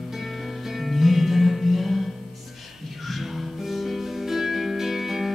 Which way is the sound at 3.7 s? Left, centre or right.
Centre.